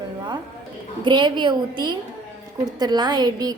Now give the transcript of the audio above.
கிரேவியை ஊற்றி கொடுத்துடலாம். எப்படி?